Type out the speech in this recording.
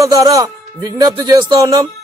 ద్వారా విజ్ఞప్తి చేస్తా ఉన్నాం.